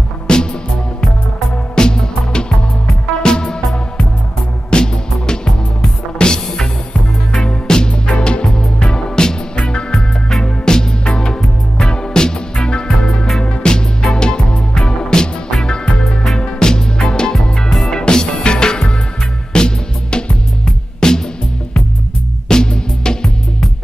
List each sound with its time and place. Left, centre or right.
0.3 s music: centre
1.8 s music: centre
16.0 s music: centre
16.3 s music: centre
17.3 s music: centre
17.8 s music: centre
22.5 s music: centre